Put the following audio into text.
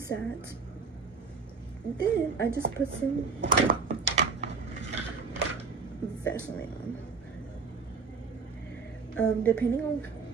That. Then I just put some Vaseline on. Depending on